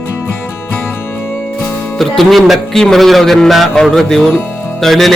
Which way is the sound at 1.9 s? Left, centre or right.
Centre.